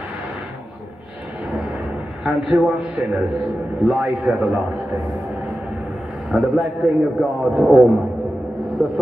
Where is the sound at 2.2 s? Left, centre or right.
Centre.